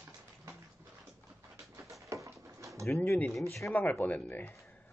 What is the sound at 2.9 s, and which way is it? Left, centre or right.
Speech, left.